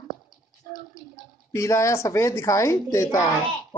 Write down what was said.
पीला या सफेद दिखाई देता है।